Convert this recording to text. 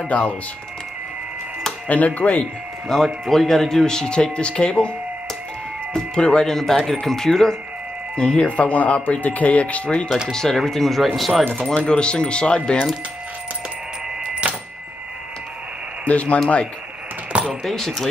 $5. And they're great. Now, all you got to do is you take this cable, put it right in the back of the computer. And here, if I want to operate the KX3, like I said, everything was right inside. And if I want to go to single sideband, there's my mic. So basically,